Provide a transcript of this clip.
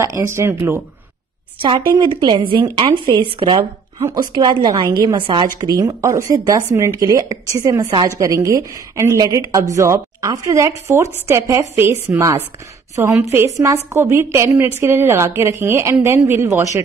Instant glow. Starting with cleansing and face scrub, हम उसके बाद लगाएंगे मसाज क्रीम और उसे 10 मिनट के लिए अच्छे से मसाज करेंगे and let it absorb. After that fourth step है फेस मास्क। सो हम फेस मास्क को भी 10 मिनट्स के लिए लगा के रखेंगे and then we'll wash it.